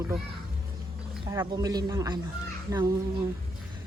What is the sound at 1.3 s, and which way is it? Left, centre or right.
Speech, centre.